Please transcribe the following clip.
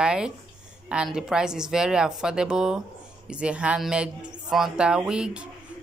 And the price is very affordable. It's a handmade frontal wig.